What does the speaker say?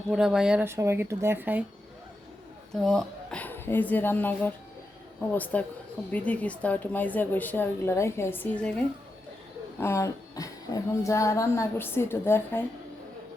পুরা ভাইয়ারা সবাইকে একটু দেখাই। তো এই যে রান্নাঘর অবস্থা খুব বিধি কিস্তা, একটু মাইজা গৈসা ওইগুলো রাইখে আইছি এই জায়গায়। আর এখন যা রান্না করছি একটু দেখাই।